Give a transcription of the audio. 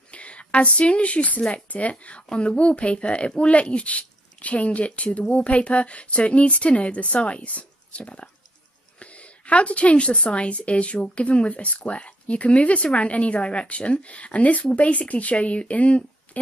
As soon as you select it on the wallpaper, it will let you change it to the wallpaper, so it needs to know the size. Sorry about that. How to change the size is you're given with a square. You can move this around any direction, and this will basically show you in